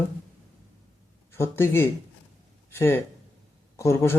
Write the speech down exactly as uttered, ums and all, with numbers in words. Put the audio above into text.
সত্যি কি সে খোরপোশের?